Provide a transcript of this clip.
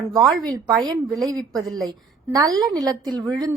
வாழ்வில் பயன் விளைவிப்பதில்லை. நல்ல நிலத்தில் விழுந்த.